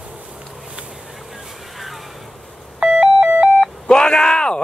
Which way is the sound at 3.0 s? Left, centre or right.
Right.